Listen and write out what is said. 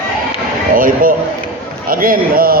Okay po. Again,